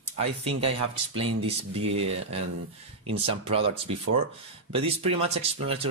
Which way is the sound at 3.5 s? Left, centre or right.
Centre.